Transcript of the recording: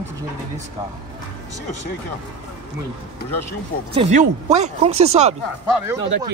Muito dinheiro dentro desse carro. Sim, eu sei que é. Muito. Eu já achei um pouco. Você viu? Ué, como que você sabe? Ah, para, eu tô Não, daqui.